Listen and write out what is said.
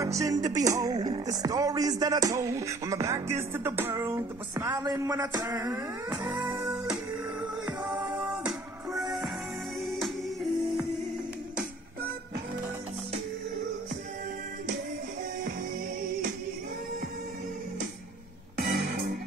To behold the stories that I told when my back is to the world that was smiling when I turned. Tell you you're the greatest, but once you turn, they hate it.